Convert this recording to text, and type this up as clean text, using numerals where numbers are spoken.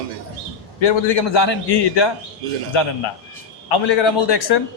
Peer পদ্ধতি কি আপনি জানেন কি এটা? জানেন না। আওয়ামী লীগের আমল দেখছেন?